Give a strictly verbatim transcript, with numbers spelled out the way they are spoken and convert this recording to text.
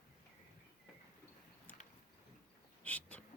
Şşt.